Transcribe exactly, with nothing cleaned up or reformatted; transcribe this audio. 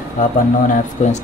आप unknown apps को।